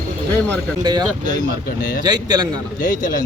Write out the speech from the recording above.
Jai Markandeya. Jai Markandeya. Jai Telangana. Jai Telangana.